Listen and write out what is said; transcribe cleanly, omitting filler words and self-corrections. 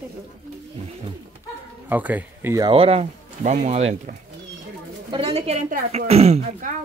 Ok, y ahora vamos adentro. ¿Por dónde quiere entrar? ¿Por acá?